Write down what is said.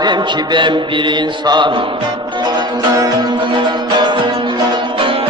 Ki ben bir insanım.